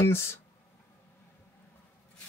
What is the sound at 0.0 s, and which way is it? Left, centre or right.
Speech, left.